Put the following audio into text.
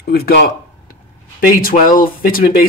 We've got B12, vitamin B.